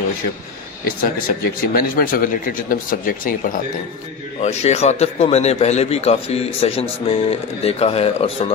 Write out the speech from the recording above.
इस तरह के सब्जेक्ट्स, मैनेजमेंट से रिलेटेड जितने भी सब्जेक्ट्स हैं, ये पढ़ाते हैं। और शेख आतिफ को मैंने पहले भी काफ़ी सेशंस में देखा है और सुना।